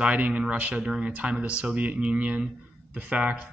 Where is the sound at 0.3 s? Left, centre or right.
Right.